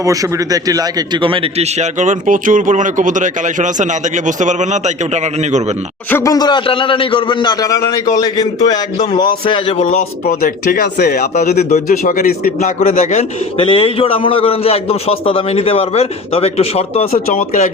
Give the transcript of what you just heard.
অবশ্যই ভিডিওতে একটি লাইক, একটি কমেন্ট, একটি শেয়ার করবেন। প্রচুর পরিমাণে কবুতরের কালেকশন আছে, না দেখলে বুঝতে পারবেন না, তাই কেউ টানাটানি করবেন না। দর্শক বন্ধুরা, টানাটানি করবেন না, টানাটানি করলে কিন্তু একদম লস হয়ে যাবো, লস প্রজেক্ট, ঠিক আছে? আপনারা যদি ধৈর্য সহকারে স্কিপ না করে দেখেন তাহলে এই জোড়া মনে করেন যে একদম সস্তা দামে নিতে পারবেন। তবে একটু শর্ত আছে, চমৎকার এক।